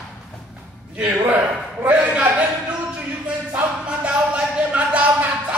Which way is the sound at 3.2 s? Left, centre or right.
Centre.